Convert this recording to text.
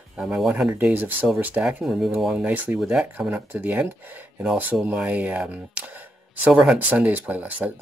My 100 Days of Silver Stacking, we're moving along nicely with that, coming up to the end. And also my Silver Hunt Sundays playlist.